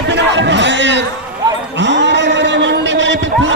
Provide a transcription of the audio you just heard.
6వ రౌండ్ వైపు.